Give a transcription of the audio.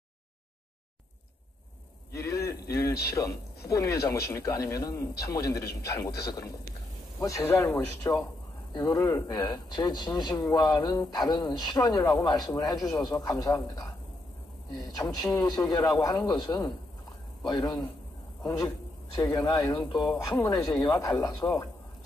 일일 일실언 후보님의 잘못입니까? 아니면은 참모진들이 좀 잘못해서 그런 겁니까? 뭐 제 잘못이죠. 이거를 제 진심과는 다른 실언이라고 말씀을 해주셔서 감사합니다. 정치 세계라고 하는 것은 뭐 이런 공직 세계나 이런 또 학문의 세계와 달라서.